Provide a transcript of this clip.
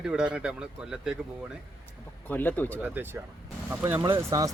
വിടാറിട്ട് നമ്മൾ കൊല്ലത്തേക്ക് പോവാണ്. അപ്പോൾ കൊല്ലത്ത് വെച്ച് കൊല്ലത്ത് വെച്ച് കാണാം. അപ്പോൾ നമ്മൾ.